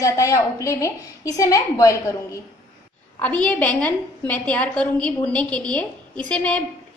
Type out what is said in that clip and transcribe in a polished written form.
जाता है या उपले में, इसे मैं बॉईल करूँगी। अभी ये बैंगन मैं तैयार करूँगी भूनने के लिए। इसे मैं